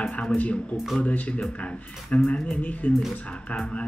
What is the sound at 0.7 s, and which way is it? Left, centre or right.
Speech, centre.